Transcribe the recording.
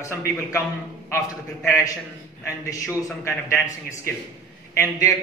Some people come after the preparation and they show some kind of dancing skill, and their